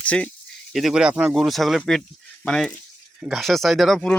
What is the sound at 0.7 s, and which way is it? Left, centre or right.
Speech, centre.